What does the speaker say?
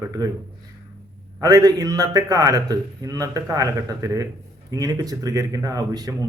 കഴിഞ്ഞു. അതായത് ഇന്നത്തെ കാലത്ത്, ഇന്നത്തെ കാലഘട്ടത്തിൽ ഇങ്ങനെയൊക്കെ ചിത്രീകരിക്കേണ്ട ആവശ്യം.